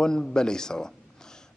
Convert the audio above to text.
بەلەیسەوە.